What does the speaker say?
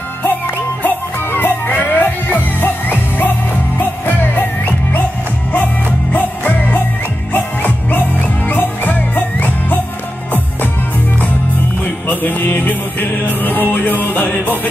Мы поднимем первую, дай Бог.